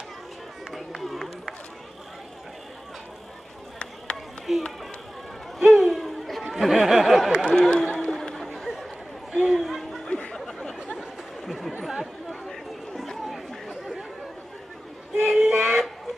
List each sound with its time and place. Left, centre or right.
0.7 s run: centre
4.5 s speech: centre
5.7 s a sound: centre
7.5 s speech: centre
7.9 s chatter: centre
10.0 s a sound: centre
10.4 s chatter: centre
10.8 s chatter: centre
11.4 s chatter: centre
15.2 s music: centre